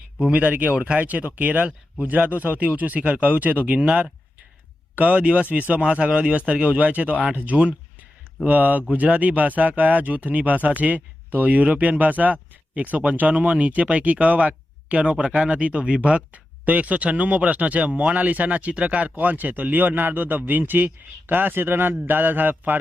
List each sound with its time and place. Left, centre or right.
0.2 s speech: right
22.0 s mantra: right